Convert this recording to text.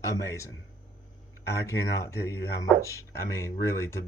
Amazing. I cannot tell you how much, I mean, really, to